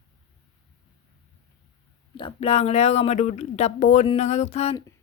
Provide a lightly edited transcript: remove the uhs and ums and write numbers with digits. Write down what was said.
ดับล่างแล้วก็มาดูดับบนนะคะทุกท่าน